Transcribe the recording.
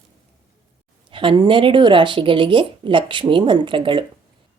12 ರಾಶಿಗಳಿಗೆ ಲಕ್ಷ್ಮೀ ಮಂತ್ರಗಳು.